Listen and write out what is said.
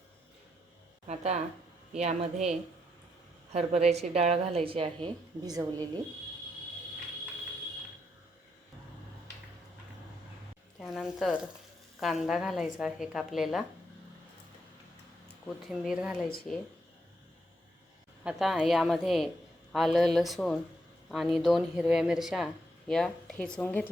आता यामध्ये हरभऱ्याची डाळ घालायची आहे भिजवलेली. त्यानंतर कांदा घालायचा आहे कापलेला, कोथिंबीर घालायची आहे. आता यामध्ये आलं, लसूण आणि 2 हिरव्या मिरच्या या ठेचून घेतल्या.